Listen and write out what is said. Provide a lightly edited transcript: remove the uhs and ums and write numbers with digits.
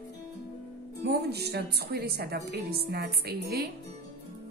მოვნიშნოთ ცხვირისა და პირის ნაწილი.